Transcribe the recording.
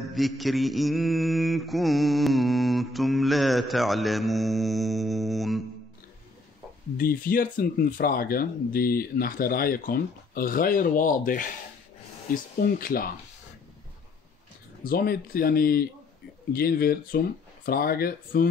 الذكر إن كنتم لا تعلمون. Die 14. Frage, die nach der Reihe kommt, غير واضح, ist unklar. Somit yani, gehen wir zum Frage.